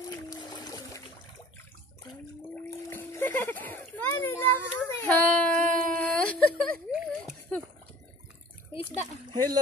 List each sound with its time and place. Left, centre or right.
0.1 s trickle: centre
2.9 s a sound: centre
9.3 s speech: centre